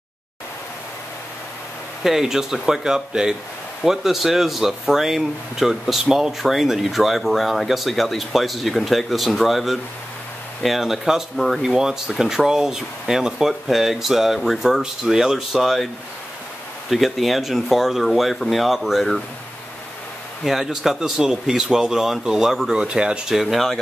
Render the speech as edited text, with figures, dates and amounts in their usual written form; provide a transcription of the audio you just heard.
Okay, just a quick update. What this is, a frame to a small train that you drive around. I guess they got these places you can take this and drive it. And the customer, he wants the controls and the foot pegs reversed to the other side to get the engine farther away from the operator. Yeah, I just got this little piece welded on for the lever to attach to. Now I